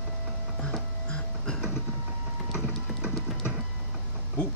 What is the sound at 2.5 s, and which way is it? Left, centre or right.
Music, centre.